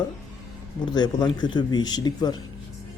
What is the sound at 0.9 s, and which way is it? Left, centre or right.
Speech, centre.